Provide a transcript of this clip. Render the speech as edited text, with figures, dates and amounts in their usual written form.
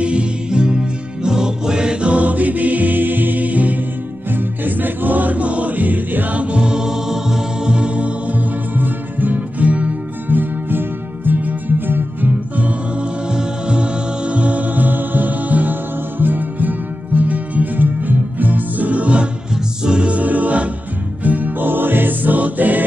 No puedo vivir, es mejor morir de amor. Por eso te